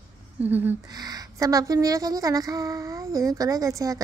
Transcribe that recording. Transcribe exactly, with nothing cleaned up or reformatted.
สำหรับคลิปนี้ไว้แค่นี้กันนะคะ อย่าลืมกดไลค์กดแชร์